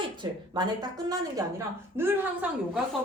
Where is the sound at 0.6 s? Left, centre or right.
Centre.